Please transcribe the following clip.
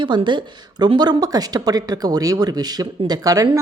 வந்து ரொம்ப ரொம்ப கஷ்டப்பட்டுட்டு இருக்க ஒரே ஒரு விஷயம் இந்த கடன்.